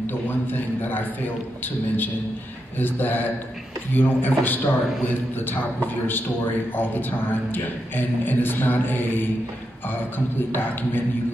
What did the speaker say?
The one thing that I failed to mention is that you don't ever start with the top of your story all the time. Yeah. And it's not a complete document. You